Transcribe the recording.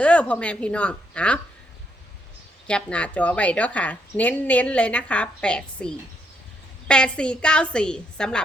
อพ่อแม่พี่น้องเอา แคปหน้าจอไว้ด้วยค่ะ เน้นๆเลยนะคะ 84 84 94สำหรับ